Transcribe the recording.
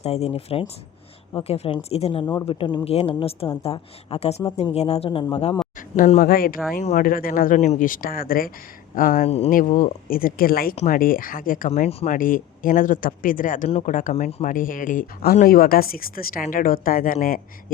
ಇದ್ದೀನಿ friends. Okay friends, ಇದನ್ನು ನೋಡಿಬಿಟ್ಟು ನಿಮ್ಗೆ ಏನು ಅನ್ನಿಸ್ತು ಅಂತ, ಅಕಸ್ಮಾತ್ ನಿಮ್ಗೇನಾದರೂ ನನ್ನ ಮಗ ಈ ಡ್ರಾಯಿಂಗ್ ಮಾಡಿರೋದೇನಾದರೂ ನಿಮ್ಗೆ ಇಷ್ಟ ಆದರೆ ನೀವು ಇದಕ್ಕೆ ಲೈಕ್ ಮಾಡಿ, ಹಾಗೆ ಕಮೆಂಟ್ ಮಾಡಿ. ಏನಾದರೂ ತಪ್ಪಿದರೆ ಅದನ್ನು ಕೂಡ ಕಮೆಂಟ್ ಮಾಡಿ ಹೇಳಿ. ಅವನು ಇವಾಗ 6th standard ಓದ್ತಾ ಇದ್ದಾನೆ.